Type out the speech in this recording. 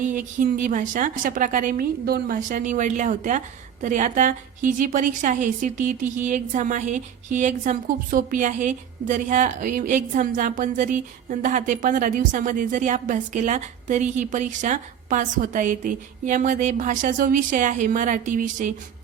एक हिंदी भाषा. अशा प्रकारे मी दोन भाषा निवडल्या होत्या. तरी आता ही जी परीक्षा आहे, CTET ही एक्झाम आहे, ही एक्झाम खूप सोपी आहे. जर ह्या एक्झामचा आपण जरी 10 ते 15 दिवसामध्ये जरी अभ्यास केला तरी ही परीक्षा पास होता येते. यामध्ये भाषा जो विषय आहे, मराठी विषय.